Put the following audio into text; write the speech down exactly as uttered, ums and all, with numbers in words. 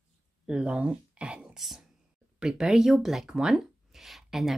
long ends. Prepare your black one, and I'm